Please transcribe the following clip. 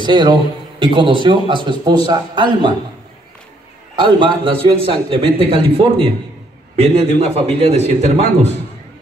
Y conoció a su esposa Alma. Alma nació en San Clemente, California. Viene de una familia de 7 hermanos.